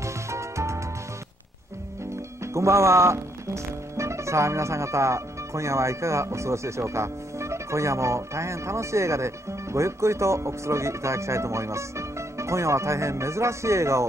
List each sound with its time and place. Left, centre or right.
0.0 s music: right
2.4 s speech: right